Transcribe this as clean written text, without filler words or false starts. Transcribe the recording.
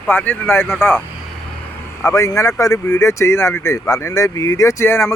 പറഞ്ഞിട്ടുണ്ടായിരുന്നു കേട്ടോ. അപ്പോൾ ഇങ്ങനെയൊക്കെ ഒരു വീഡിയോ ചെയ്യുന്ന പറഞ്ഞിട്ട് വീഡിയോ ചെയ്യാൻ നമുക്ക്.